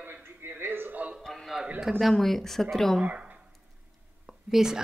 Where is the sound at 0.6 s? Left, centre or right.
Right.